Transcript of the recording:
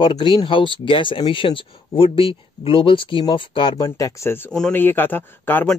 For greenhouse gas emissions would be global scheme of carbon taxes. उन्होंने ये कहा था कार्बन।